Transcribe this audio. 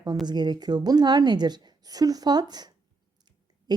Yapmamız gerekiyor. Bunlar nedir? Sülfat.